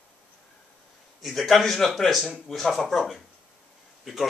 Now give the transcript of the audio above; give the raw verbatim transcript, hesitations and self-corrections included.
If the car is not present, we have a problem, because